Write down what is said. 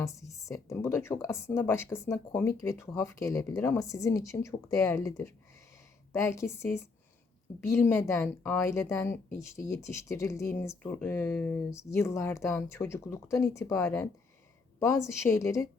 Hissettim. Bu da çok aslında başkasına komik ve tuhaf gelebilir ama sizin için çok değerlidir. Belki siz bilmeden aileden işte yetiştirildiğiniz yıllardan, çocukluktan itibaren bazı şeyleri